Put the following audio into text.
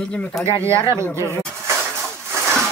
Gari ara.